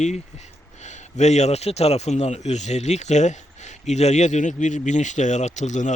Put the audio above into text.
Ve yaratıcı tarafından özellikle ileriye dönük bir bilinçle yaratıldığına.